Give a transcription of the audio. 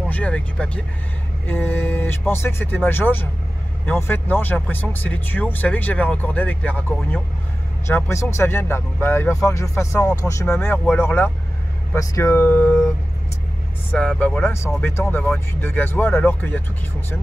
Avec du papier. Et je pensais que c'était ma jauge. Et en fait non, j'ai l'impression que c'est les tuyaux. Vous savez que j'avais raccordé avec les raccords Union. J'ai l'impression que ça vient de là. Donc bah, il va falloir que je fasse ça en rentrant chez ma mère ou alors là. Parce que ça, bah voilà, c'est embêtant d'avoir une fuite de gasoil alors qu'il y a tout qui fonctionne.